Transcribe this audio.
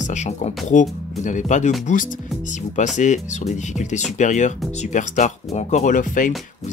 Sachant qu'en pro, vous n'avez pas de boost. Si vous passez sur des difficultés supérieures, Superstar ou encore Hall of Fame, vous